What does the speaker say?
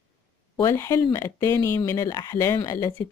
والحلم الثاني من الأحلام التي